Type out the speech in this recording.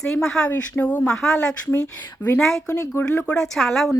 శ్రీ మహావిష్ణువు, మహాలక్ష్మి, వినాయకుని గుడులు కూడా చాలా ఉన్నాయి.